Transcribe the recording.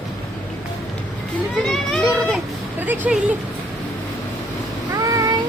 ಇಲ್ಲಿ ಇಲ್ಲಿ ಹೃದಯ, ಪ್ರತೀಕ್ಷೆ ಇಲ್ಲಿ. ಹಾಯ್.